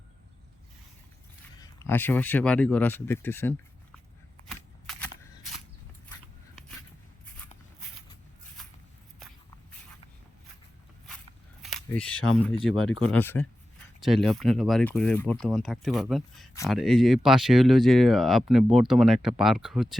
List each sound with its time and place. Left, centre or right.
1.8 s speech: centre
4.4 s a sound: centre
11.6 s camera: centre
12.6 s speech: left
13.0 s speech: centre